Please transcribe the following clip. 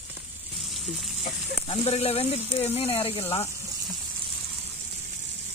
நண்பர்களை வெந்துட்டு மீனை இறக்கிடலாம்.